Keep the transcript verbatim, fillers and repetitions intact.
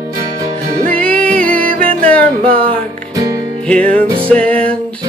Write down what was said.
leaving their mark in the sand.